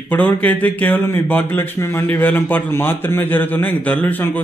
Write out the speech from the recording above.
ఇప్పటివరకు అయితే కేవలం ఈ భాగ్యలక్ష్మి మండి వేలం పాటలు మాత్రమే జరుగుతున్నాయి. ఇంక ధరల విషయానికి.